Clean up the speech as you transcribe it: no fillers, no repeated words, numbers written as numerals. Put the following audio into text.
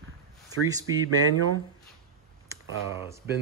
3-speed manual. It's been